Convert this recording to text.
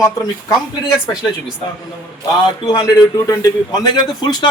మాత్రం మీకు కంప్లీట్ గా స్పెషల్ చూపిస్తాను. 200, 220 మన దగ్గర అయితే ఫుల్ స్టాక్.